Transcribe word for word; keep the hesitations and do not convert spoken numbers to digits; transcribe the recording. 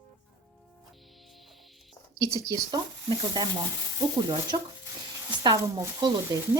І це тісто ми кладемо у кульочок, ставимо в холодильник.